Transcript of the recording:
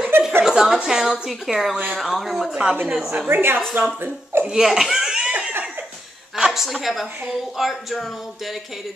It's all channeled through Carolyn, all her Well, you know, I macabreism. bring out something. Yeah. I actually have a whole art journal dedicated